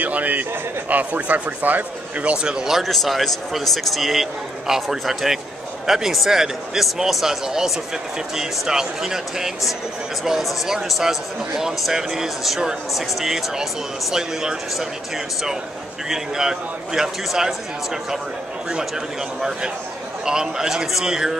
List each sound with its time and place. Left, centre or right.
0.0 s a man's voice: right
2.3 s speech: centre
2.8 s a man's voice: centre
10.9 s speech: centre
16.1 s speech: centre
20.2 s speech: centre